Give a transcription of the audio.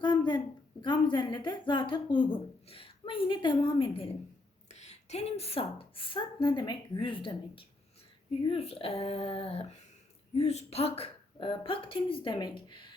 Gamzen'le de zaten uygun. Ama yine devam edelim. Tenim sat. Sat ne demek? Yüz demek. Yüz, yüz pak, pak temiz demek.